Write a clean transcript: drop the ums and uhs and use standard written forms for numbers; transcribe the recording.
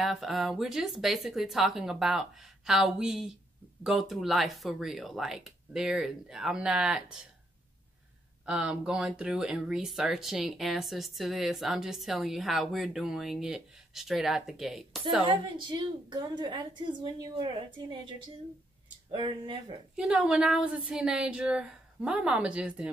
We're just basically talking about how we go through life for real. Like, I'm not going through and researching answers to this. I'm just telling you how we're doing it straight out the gate. So haven't you gone through attitudes when you were a teenager too? Or never? You know, when I was a teenager, my mama just didn't